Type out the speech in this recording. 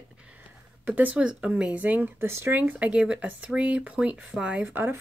But this was amazing. The strength, I gave it a 3.5 out of